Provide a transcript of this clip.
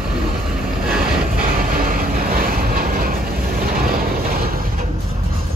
(no speech)